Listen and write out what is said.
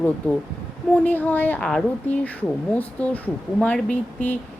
মনে হয় আরতির সমস্ত সুকুমার বৃত্তি।